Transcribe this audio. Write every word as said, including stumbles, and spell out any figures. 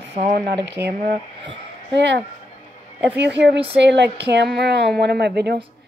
Phone, not a camera. But yeah, if you hear me say like camera on one of my videos,